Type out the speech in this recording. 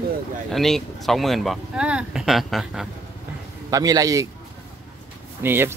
อันนี้ 20,000 บอก เออ แล้วมีอะไรอีก นี่ FC.